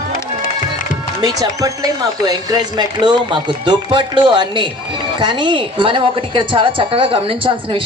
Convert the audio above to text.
మీ చప్పట్లే మాకు ఎంకరేజ్మెంట్లు, మాకు దుప్పట్లు అన్నీ. కానీ మనం ఒకటి ఇక్కడ చాలా చక్కగా గమనించాల్సిన విషయం.